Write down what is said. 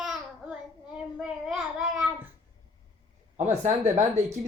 Ama sen de ben de ikimiz.